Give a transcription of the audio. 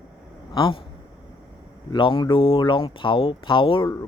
เอา ลองดูลองเผา